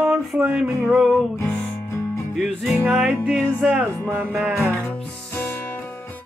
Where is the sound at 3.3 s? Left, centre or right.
Centre.